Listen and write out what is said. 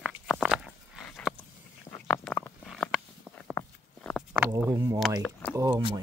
Oh my, oh my.